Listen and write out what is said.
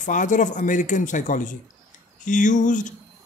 Father of American psychology. He used